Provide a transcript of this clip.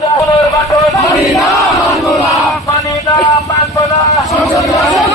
পুনর্গঠন মানি না, মানব না।